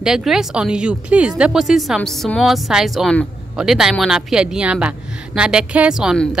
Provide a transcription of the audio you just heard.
The grace on you, please deposit some small size on. Ɔde Diamond Appiah din aba. Na the curse on.